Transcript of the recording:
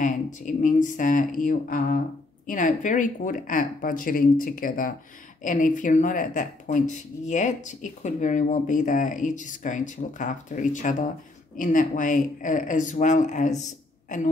And it means that you are, you know, very good at budgeting together. And if you're not at that point yet, it could very well be that you're just going to look after each other in that way, as well as a